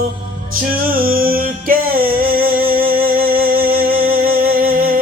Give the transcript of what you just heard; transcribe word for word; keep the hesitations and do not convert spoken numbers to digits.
줄게.